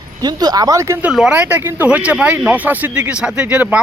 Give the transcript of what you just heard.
কিন্তু আবার কিন্তু লড়াইটা কিন্তু হচ্ছে ভাই নওশাদ সিদ্দিকীর সাথে, যে।